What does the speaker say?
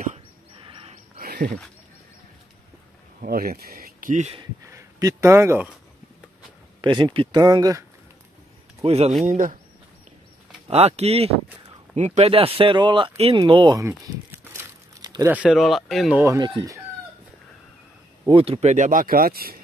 Ó, gente, aqui pitanga, ó. Pezinho de pitanga. Coisa linda. Aqui um pé de acerola enorme. Pé de acerola enorme aqui. Outro pé de abacate.